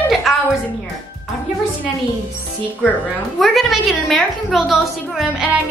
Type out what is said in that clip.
Hours in here. I've never seen any secret room. We're gonna make an American Girl doll secret room, and I'm